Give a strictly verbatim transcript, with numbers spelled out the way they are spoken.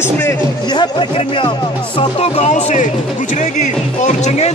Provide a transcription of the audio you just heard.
इसमें यह परिक्रमा सातों गांव से गुजरेगी और जगह।